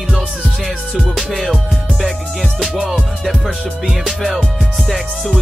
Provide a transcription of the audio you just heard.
He lost his chance to appeal. Back against the wall, that pressure being felt. Stacks to